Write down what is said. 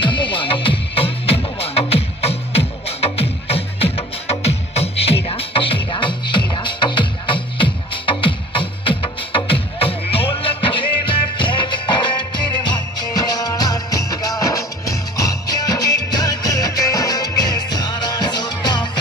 Number one. Number one. Number one. Shira, Shira, Shira, Shira.